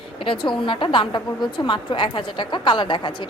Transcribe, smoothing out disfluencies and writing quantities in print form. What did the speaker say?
এটা হচ্ছে ওড়নাটা, দামটা পড়বে হচ্ছে মাত্র 1000 টাকা। কালার দেখাচ্ছি।